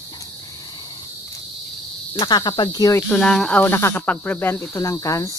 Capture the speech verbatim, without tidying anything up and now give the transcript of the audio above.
Nakakapag-cure ito ng, o nakakapag-prevent ito ng cancer.